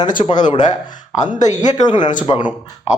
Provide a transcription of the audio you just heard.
நினச்சி பார்க்கறத விட அந்த இயக்குநர்கள் நினச்சி பார்க்கணும்.